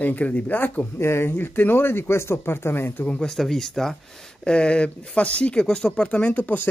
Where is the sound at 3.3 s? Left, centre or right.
Centre.